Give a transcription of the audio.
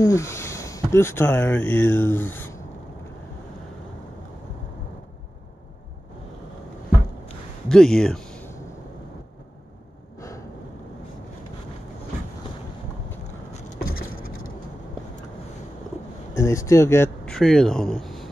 This tire is Goodyear. And they still got tread on them.